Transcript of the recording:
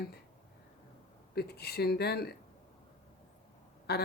Bitkisinden.